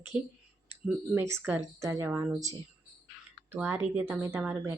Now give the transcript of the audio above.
Mix કરતા જવાનું છે. તો આ રીતે તમે તમારું બેટર.